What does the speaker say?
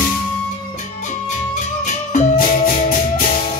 (no speech)